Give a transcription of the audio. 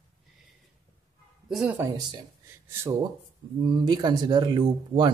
This is the final step. So we consider loop 1.